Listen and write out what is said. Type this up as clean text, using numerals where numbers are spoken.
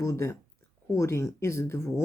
Буде корінь із 2.